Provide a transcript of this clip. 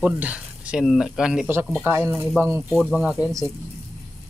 Food. Kasi hindi pa siya kumakain ng ibang food mga ka-insect.